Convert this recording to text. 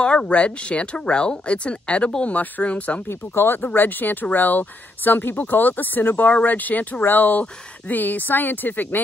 Red chanterelle. It's an edible mushroom. Some people call it the red chanterelle. Some people call it the Cinnabar red chanterelle. The scientific name